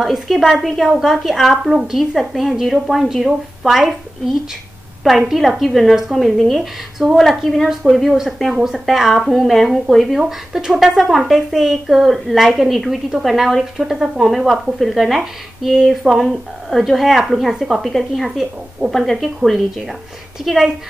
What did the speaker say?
इसके बाद में क्या होगा कि आप लोग जीत सकते हैं 0.05 each 20 lucky winners को मिल देंगे। सो वो लकी विनर्स कोई भी हो सकते हैं, हो सकता है आप हूँ, मैं हूँ, कोई भी हो। तो छोटा सा कॉन्टेक्ट से एक like and retweet ही तो करना है और एक छोटा सा फॉर्म है वो आपको फिल करना है। ये फॉर्म जो है आप लोग यहाँ से कॉपी करके यहाँ से ओपन करके खोल लीजिएगा, ठीक है गाइस।